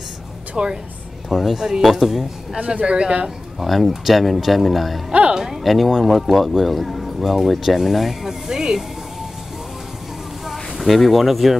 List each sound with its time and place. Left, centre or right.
0.6 s speech: right
1.3 s speech: centre
2.7 s speech: right
3.5 s a man's voice: centre
5.3 s speech: centre
5.6 s a man's voice: centre
8.3 s a sound: right
10.4 s a sound: centre